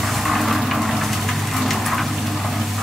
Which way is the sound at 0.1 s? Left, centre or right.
Centre.